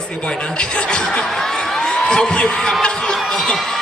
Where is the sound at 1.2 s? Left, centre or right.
Centre.